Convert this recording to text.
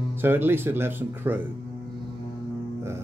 So at least it'll have some crew.